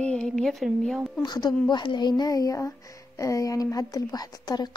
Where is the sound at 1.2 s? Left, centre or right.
Left.